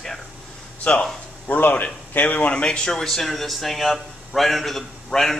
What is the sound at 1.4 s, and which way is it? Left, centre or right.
Speech, left.